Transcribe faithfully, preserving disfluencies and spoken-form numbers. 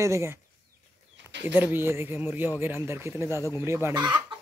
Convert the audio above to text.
ये देखें इधर भी, ये देखें मुर्गियाँ वगैरह अंदर कितने ज़्यादा घूम रही है बाड़े में।